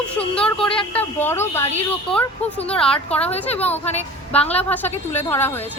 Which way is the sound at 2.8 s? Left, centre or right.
Centre.